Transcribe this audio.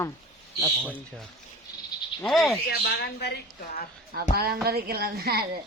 আচ্ছা। বাগান বাড়ি ক্লাব। বাগান বাড়ি খেলা।